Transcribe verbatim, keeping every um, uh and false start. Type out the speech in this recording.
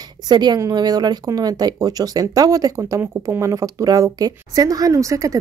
Serían nueve dólares con noventa y ocho centavos. Descontamos cupón manufacturado que se nos anuncia que